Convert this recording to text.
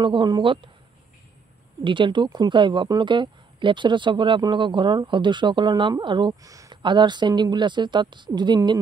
আপোনালোকৰ সন্মুখত ডিটেইলটো খোল খাই আহিব। আপোনালোকে লেফ্ট ছাইডত চাব পাৰে আপোনালোকৰ ঘৰৰ সদস্যসকলৰ নাম আৰু আদাৰ চেণ্ডিং বুলি আছে। তাত যদি।